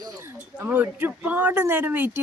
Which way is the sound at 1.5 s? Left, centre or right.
Right.